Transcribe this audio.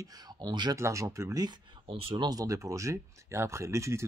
On jette l'argent public, on se lance dans des projets, et après l'utilité.